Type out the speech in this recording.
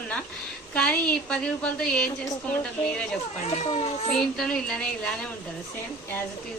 కానీ ఈ 10 రూపాయలతో ఏం చేసుకోమంటారు మీరే చెప్పండి. మీ ఇంట్లోనూ ఇలానే ఉంటారు same as it is.